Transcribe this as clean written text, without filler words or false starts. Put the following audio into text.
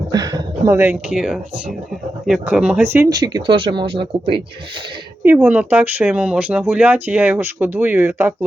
Маленькі ці, як магазинчики, теж можна купити. І воно так, що йому можна гуляти, я його шкодую, і так.